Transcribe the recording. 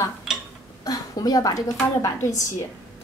我们要把这个发热板对齐。